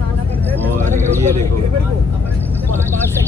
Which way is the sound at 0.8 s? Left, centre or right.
Right.